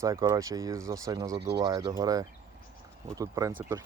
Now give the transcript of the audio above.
Це, коротше, її засильно задуває догори. Бо тут принцип трохи.